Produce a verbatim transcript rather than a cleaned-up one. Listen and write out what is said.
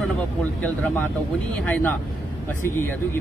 Political drama ꯇꯧꯕꯅꯤ ꯍꯥꯏꯅ ꯉꯁꯤꯒꯤ ꯑꯗꯨꯒꯤ।